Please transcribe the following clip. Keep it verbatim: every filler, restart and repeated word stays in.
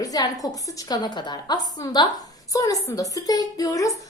Yani kokusu çıkana kadar aslında. Sonrasında sütü ekliyoruz.